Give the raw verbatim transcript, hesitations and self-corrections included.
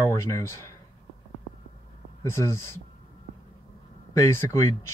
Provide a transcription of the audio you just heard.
Wars news. This is basically